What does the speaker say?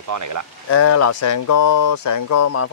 方嚟㗎啦。嗱，成個萬。